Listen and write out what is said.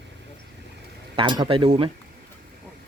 ตามเขาไปดูไหม